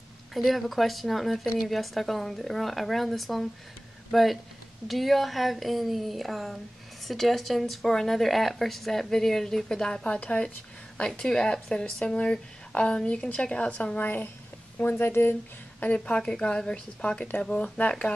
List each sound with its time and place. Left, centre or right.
0.3 s speech: centre
14.0 s speech: left
15.8 s a woman's voice: left